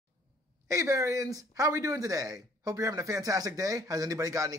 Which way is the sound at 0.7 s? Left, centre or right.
Right.